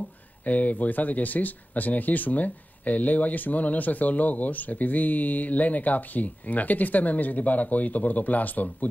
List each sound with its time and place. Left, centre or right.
0.5 s speech: left